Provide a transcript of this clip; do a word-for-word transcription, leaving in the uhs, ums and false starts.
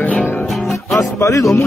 Has parido mucho.